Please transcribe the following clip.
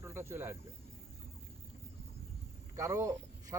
কন্ট্রোলটা চলে আসবে। কারো।